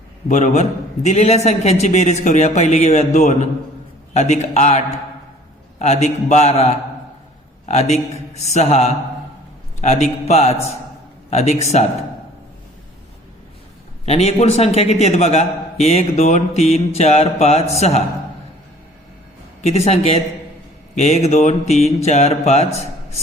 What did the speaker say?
बरोबर. दिलेल्या संख्यांची बेरीज करूया. पहिले घेऊया 2 अधिक 8 अधिक 12 अधिक 6 अधिक 5 अधिक 7. आणि एकूण संख्या किती आहेत बघा, 1 2 3 4 5 6. किती संख्या आहेत? 1 2 3 4 5.